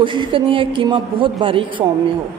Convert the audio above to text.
कोशिश करनी है कीमा बहुत बारीक फॉर्म में हो।